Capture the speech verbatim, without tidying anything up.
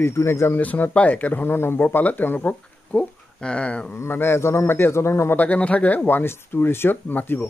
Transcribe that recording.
Written এক্সামিনেশ্যনত পায়, একেধৰণৰ number পালে তেওঁলোককো মানে এজনক মাতি এজনক নমতাকৈ নাথাকে, one is two ৰেচিঅ'ত মাতিব।